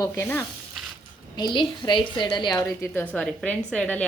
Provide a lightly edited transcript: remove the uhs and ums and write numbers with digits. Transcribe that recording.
ಓಕೆನಾ? ಇಲ್ಲಿ ರೈಟ್ ಸೈಡಲ್ಲಿ ಯಾವ ರೀತಿ, ಸಾರಿ, ಫ್ರಂಟ್ ಸೈಡಲ್ಲಿ.